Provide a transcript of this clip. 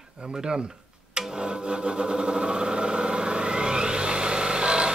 And we're done.